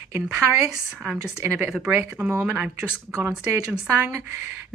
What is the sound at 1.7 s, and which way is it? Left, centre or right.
Speech, centre.